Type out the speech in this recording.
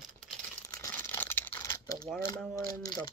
The watermelon, the